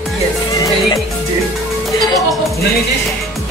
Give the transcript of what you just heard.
Yes, very next day.